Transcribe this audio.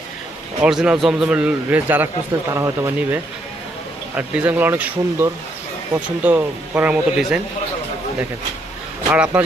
Original জমজমের dress যারা খুঁজতেছে তারা হয়তো বা নিবে। আর ডিজাইনগুলো অনেক সুন্দর, পছন্দ করার মতো ডিজাইন দেখেন। আর আপনার।